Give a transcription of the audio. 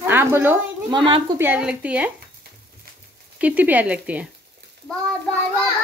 आप बोलो, मम्मा आपको प्यारी लगती है? कितनी प्यारी लगती है?